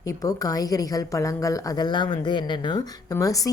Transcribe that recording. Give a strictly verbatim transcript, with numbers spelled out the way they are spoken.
இப்போது காய்கறிகள், பழங்கள் அதெல்லாம் வந்து என்னென்னா நம்ம.